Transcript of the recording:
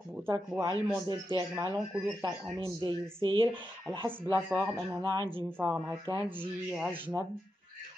تركبوا على الموديل تاعك مع l'encolure تاع الامام داير ساير على حسب la forme. أنا هنا عندي une forme هكا تجي على الجنب.